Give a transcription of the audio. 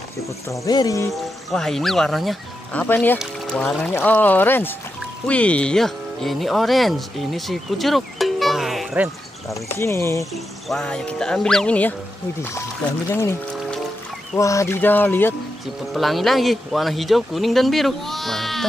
Siput stroberi. Wah, ini warnanya apa ini ya? Warnanya orange. Wih, ya, ini orange. Ini siput jeruk. Wow, keren. Taruh di sini. Wah, ya kita ambil yang ini ya. Wih, kita ambil yang ini. Wah, tidak lihat siput pelangi lagi. Warna hijau, kuning, dan biru. Mantap.